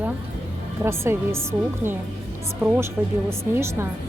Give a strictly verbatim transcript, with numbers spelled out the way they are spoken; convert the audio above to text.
Красиві сукні з прошви білосніжна.